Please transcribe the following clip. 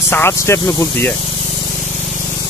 7 step में खुलती है।